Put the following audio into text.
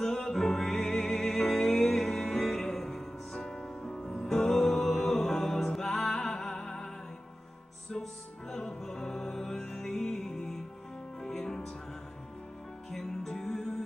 The greatest goes by so slowly in time can do.